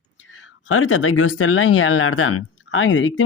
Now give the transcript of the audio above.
Haritada gösterilen yerlerden hangileri iklim